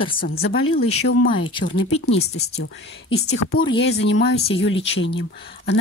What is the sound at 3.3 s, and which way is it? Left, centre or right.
Speech, left.